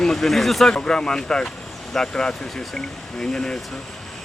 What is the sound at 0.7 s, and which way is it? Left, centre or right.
Speech, centre.